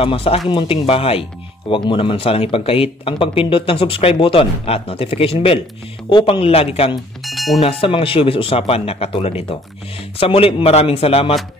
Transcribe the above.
Sa aking munting bahay, huwag mo naman sanang ipagkait ang pagpindot ng subscribe button at notification bell upang lagi kang una sa mga showbiz usapan na katulad nito. Sa muli, maraming salamat.